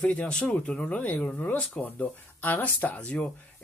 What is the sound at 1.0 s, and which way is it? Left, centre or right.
Speech, left.